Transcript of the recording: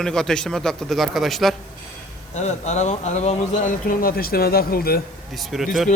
Ateşleme taktırdık arkadaşlar. Evet, arabamıza elektronik ateşleme takıldı. Dispiratör.